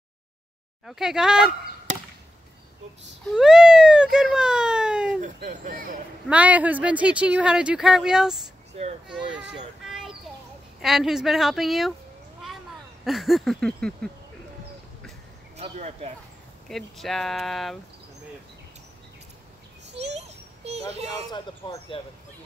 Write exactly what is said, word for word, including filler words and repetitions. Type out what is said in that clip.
Okay, go ahead. Oops. Woo, good one. Maya, who's been teaching you how to do cartwheels? Sarah Florian's yard. I did. And who's been helping you? Emma. I'll be right back. Good job. I may have. He, That'll be outside the park, Devin.